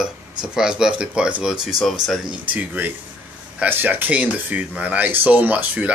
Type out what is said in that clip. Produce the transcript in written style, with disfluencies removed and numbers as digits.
Surprise birthday party to go to, so obviously I didn't eat too great. Actually, I caned the food, man. I ate so much food.